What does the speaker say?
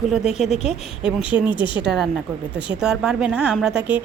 দেখে দেখে, এবং সে নিজে সেটা রান্না করবে। তো সে তো আর পারবে না, আমরা তাকে।